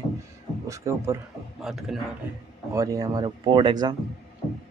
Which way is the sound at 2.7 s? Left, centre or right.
Centre.